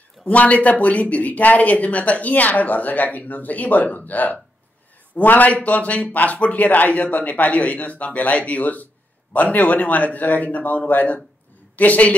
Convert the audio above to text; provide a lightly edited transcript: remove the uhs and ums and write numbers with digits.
उहाँले त भोलि रिटायर एजमा त यहीँ आएर घर जग्गा किन्नुहुन्छ, यहीँ बस्नुहुन्छ। उहाँलाई त चाहिँ पासपोर्ट लिएर आइज, त नेपाली होइनस्, त बेलायती होस् भन्ने हो भने उहाँले त जग्गा किन्न पाउनु भएन। त्यसैले।